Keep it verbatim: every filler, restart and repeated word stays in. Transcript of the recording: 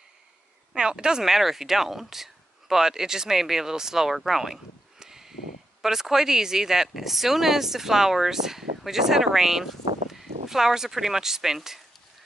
Now, it doesn't matter if you don't, but it just may be a little slower growing. But it's quite easy that as soon as the flowers, we just had a rain, the flowers are pretty much spent.